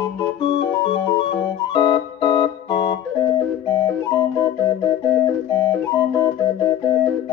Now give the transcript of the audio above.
(no speech)